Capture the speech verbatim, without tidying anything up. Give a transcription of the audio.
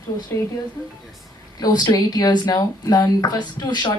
Close to eight years close to eight years ನಾವು ನಾನು first short.